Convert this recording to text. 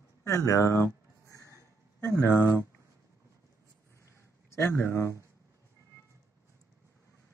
שלום. שלום. שלום.